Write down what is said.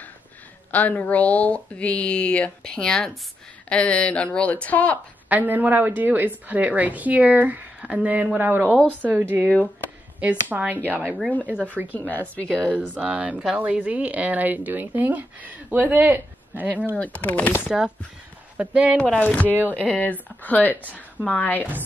Unroll the pants and then unroll the top. And then what I would do is put it right here. And then what I would also do is find, yeah, my room is a freaking mess because I'm kind of lazy and I didn't do anything with it. I didn't really like put away stuff. But then what I would do is put my